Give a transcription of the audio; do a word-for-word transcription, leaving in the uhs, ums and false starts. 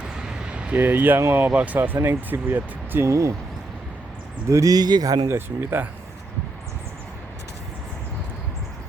예, 이양호 박사 산행티비의 특징이 느리게 가는 것입니다.